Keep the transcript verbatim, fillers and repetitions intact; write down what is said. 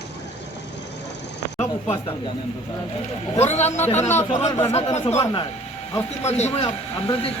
সব উপাস থাকে। ঘরে রান্না টান্না সবার রান্না টান্না সবার নাই। এই সময় আপ- আমরা যে।